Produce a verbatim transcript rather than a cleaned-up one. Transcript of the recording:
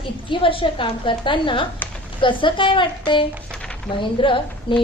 इतकी वर्ष काम करताना कसं काय वाटतंय? महेंद्र.